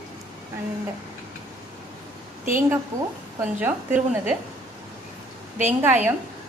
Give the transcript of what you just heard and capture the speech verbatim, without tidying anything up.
And தேங்காய் பூ கொஞ்சம் திருவுனது, வெங்காயம்.